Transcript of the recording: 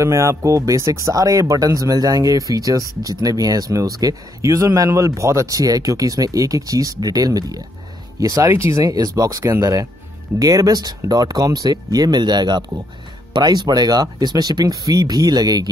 में आपको बेसिक सारे बटन्स मिल जाएंगे, फीचर्स जितने भी हैं इसमें उसके। यूजर मैनुअल बहुत अच्छी है क्योंकि इसमें एक एक चीज डिटेल में दी है। ये सारी चीजें इस बॉक्स के अंदर है। gearbest.com से ये मिल जाएगा आपको। प्राइस पड़ेगा, इसमें शिपिंग फी भी लगेगी।